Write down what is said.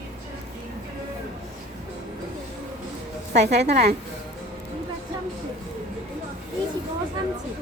ใส่ไซส์เท่าไหร่ 230, 25, 30.